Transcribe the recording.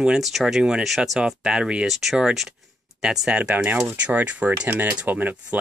When it's charging, when it shuts off, battery is charged. That's that, about an hour of charge for a 10-minute, 12-minute flight.